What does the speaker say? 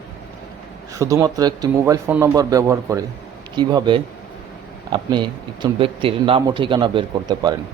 শুধুমাত্র একটি mobile phone number ব্যবহার করে কিভাবে আপনি একজন ব্যক্তির নাম ও ঠিকানা বের করতে পারেন।